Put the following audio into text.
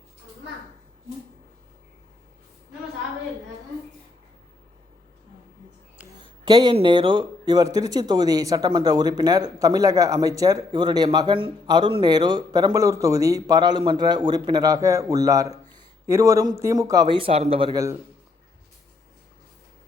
அம்மா. நம்ம சாப்பிடவே இல்லை. KN Nehru, இவர் திருச்சி தொகுதி சட்டமன்ற உறுப்பினர், தமிழக அமைச்சர். இவருடைய மகன் அருண் நேரு பெரம்பலூர் தொகுதி பாராளுமன்ற உறுப்பினராக உள்ளார். இருவரும் திமுகவை சார்ந்தவர்கள்.